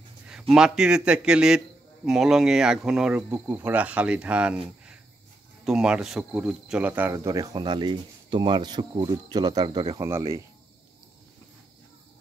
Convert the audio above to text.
মাটিৰ টেকেলিত মলঙে আঘোণৰ বুকু ভৰা শালি ধান, তোমাৰ চকুৰ উজ্জ্বলতাৰ দৰে সোণালী, তোমাৰ চকুৰ উজ্জ্বলতাৰ দৰে সোণালী।